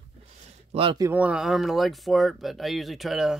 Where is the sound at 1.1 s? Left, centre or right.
Centre.